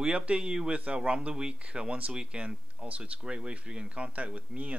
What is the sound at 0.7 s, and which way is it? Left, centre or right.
Speech, right.